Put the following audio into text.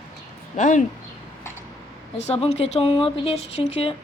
Lan hesabım kötü olabilir çünkü.